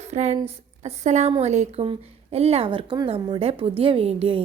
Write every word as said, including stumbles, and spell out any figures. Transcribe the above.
Friends, അസ്സലാമു അലൈക്കും. എല്ലാവർക്കും നമ്മുടെ പുതിയ വീഡിയോ.